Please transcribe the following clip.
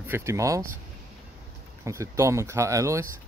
50 miles. Comes with diamond cut alloys.